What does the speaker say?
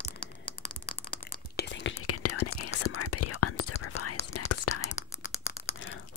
Do you think she can do an ASMR video unsupervised next time?